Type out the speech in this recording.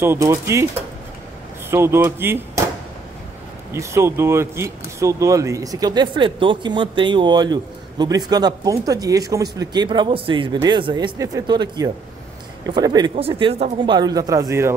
Soldou aqui, soldou aqui, e soldou aqui e soldou ali. Esse aqui é o defletor que mantém o óleo lubrificando a ponta de eixo, como eu expliquei pra vocês, beleza? Esse defletor aqui, ó. Eu falei pra ele, com certeza tava com barulho na traseira.